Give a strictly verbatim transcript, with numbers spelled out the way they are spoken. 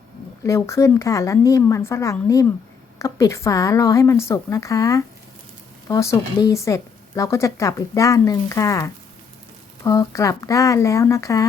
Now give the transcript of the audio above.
เร็วขึ้นค่ะ และนิ่มมันฝรั่งนิ่ม ก็ปิดฝารอให้มันสุกนะคะ พอสุกดีเสร็จเราก็จะกลับอีกด้านหนึ่งค่ะ พอกลับด้านแล้วนะคะ